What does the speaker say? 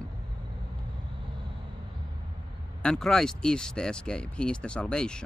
And Christ is the escape. He is the salvation.